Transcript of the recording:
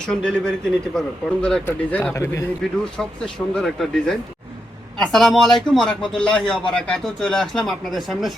On ডেলিভারিতে নিতে পারবেন। সুন্দর একটা ডিজাইন, আপনি যদি ভিডিওর সবচেয়ে সুন্দর একটা ডিজাইন। আসসালামু আলাইকুম ওয়া রাহমাতুল্লাহি ওয়া বারাকাতুহু। চলে আসলাম আপনাদের সামনে।